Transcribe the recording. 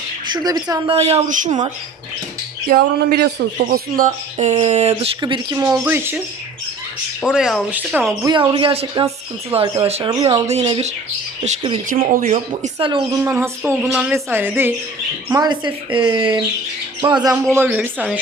Şurada bir tane daha yavruşum var. Yavrunun biliyorsunuz poposunda dışkı birikimi olduğu için oraya almıştık ama bu yavru gerçekten sıkıntılı arkadaşlar. Bu yavruda yine bir dışkı birikimi oluyor. Bu ishal olduğundan, hasta olduğundan vesaire değil. Maalesef bazen bu olabiliyor. Bir saniye.